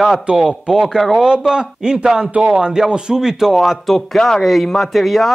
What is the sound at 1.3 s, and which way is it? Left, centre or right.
Speech, right.